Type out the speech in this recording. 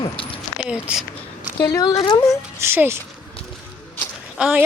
Evet. Geliyorlar ama şey. Aa,